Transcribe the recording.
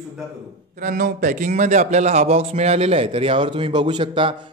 सुद्धा करू. मित्रांनो, पॅकिंगमध्ये आपल्याला हा बॉक्स मिळालेला आहे. तर यावर तुम्ही बघू शकता.